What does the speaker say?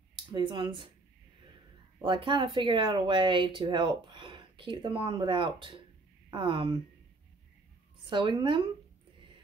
These ones, well, I kind of figured out a way to help keep them on without sewing them.